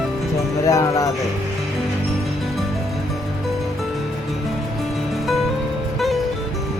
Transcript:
ചുമരാണത്.